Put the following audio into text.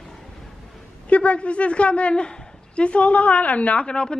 Your breakfast is coming. Just hold on. I'm not going to open